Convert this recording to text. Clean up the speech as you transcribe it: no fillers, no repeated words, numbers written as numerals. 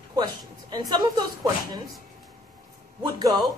Questions. And some of those questions would go